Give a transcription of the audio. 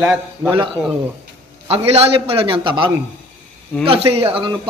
Wala. Po? Oh. Ang ilalim pala niyan tabang. Kasi ang ano.